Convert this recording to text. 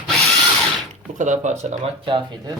Bu kadar parçalamak kafidir.